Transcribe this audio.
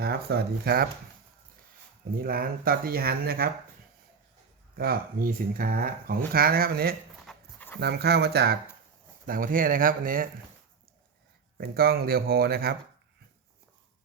ครับ สวัสดีครับ วันนี้ร้านตอตตี้ฮันนะครับ ก็มีสินค้าของลูกค้านะครับวันนี้ นำเข้ามาจาก ต่างประเทศนะครับวันนี้ เป็นกล้องเรียวโพนะครับ